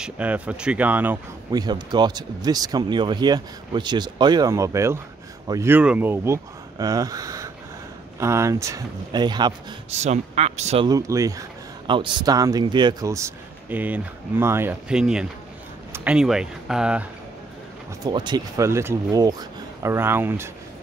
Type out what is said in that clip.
For Trigano, we have got this company over here, which is Euramobil or Euramobil, and they have some absolutely outstanding vehicles in my opinion. Anyway, I thought I'd take you for a little walk around.